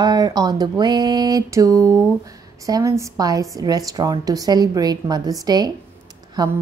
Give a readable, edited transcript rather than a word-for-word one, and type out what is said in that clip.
Are on the way to Seven Spice restaurant to celebrate Mother's Day. हम।